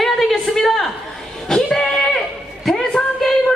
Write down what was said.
해야 되겠습니다. 희대 대선 개입을.